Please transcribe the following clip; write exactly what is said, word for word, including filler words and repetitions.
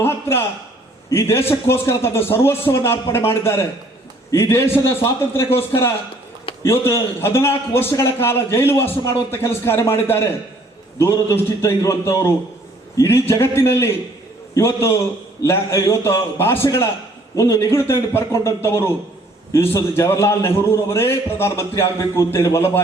ಮಾತ್ರ ಈ ದೇಶಕ್ಕೋಸ್ಕರ ತನ್ನ ಸರ್ವಸ್ವವನ್ನು ಅರ್ಪಣೆ ಮಾಡಿದ್ದಾರೆ. ಈ ದೇಶದ ಸ್ವಾತಂತ್ರ್ಯಕ್ಕೋಸ್ಕರ ಇವತ್ತು ಹದಿನಾಲ್ಕು ವರ್ಷಗಳ ಕಾಲ ಜೈಲುವಾಸ ಮಾಡುವಂತ ಕೆಲಸ ಕಾರ್ಯ ಮಾಡಿದ್ದಾರೆ. ದೂರದೃಷ್ಟಿ ಇರುವಂತವರು ಇಡೀ ಜಗತ್ತಿನಲ್ಲಿ ಇವತ್ತು ಲ್ಯಾ- ಇವತ್ತು ಭಾಷೆಗಳ ಒಂದು ನಿಗೂಢತೆಯನ್ನು ಪಡ್ಕೊಂಡಂತವರು ಈ ಜವಾಹರ್ಲಾಲ್ ನೆಹರೂರವರೇ ಪ್ರಧಾನಮಂತ್ರಿ ಆಗಬೇಕು ಅಂತೇಳಿ ವಲ್ಲಭಾಯ್.